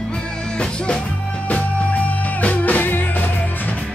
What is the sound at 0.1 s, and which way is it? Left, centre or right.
Music, centre.